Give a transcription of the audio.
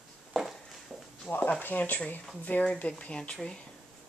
A pantry, very big pantry.